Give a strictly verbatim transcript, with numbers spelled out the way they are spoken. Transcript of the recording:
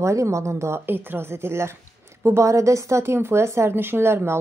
Hava limanında etiraz edirlər. Bu barədə Stat Infoya sərnişinlər məlumat.